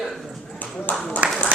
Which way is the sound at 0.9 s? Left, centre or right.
Left.